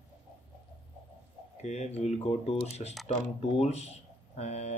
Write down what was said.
Okay, we will go to system tools and